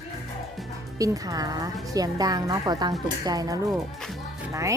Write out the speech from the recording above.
ปินขาเสียงดังน้องเป๋าตังตกใจนะลูกเห็นไหม